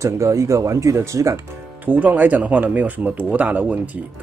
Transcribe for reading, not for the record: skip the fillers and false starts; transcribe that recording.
整个一个玩具的质感，涂装来讲的话呢，没有什么多大的问题。